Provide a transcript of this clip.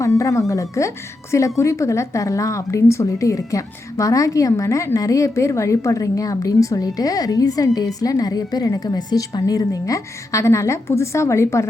பண்ணுறவங்களுக்கு சில குறிப்புகளை தரலாம் அப்படின்னு சொல்லிட்டு இருக்கேன். வராகி அம்மனை நிறைய பேர் வழிபடுறீங்க அப்படின்னு சொல்லிட்டு ரீசன்ட் டேஸில் நிறைய பேர் எனக்கு மெசேஜ் பண்ணியிருந்தீங்க. அதனால் புதுசாக வழிபடுற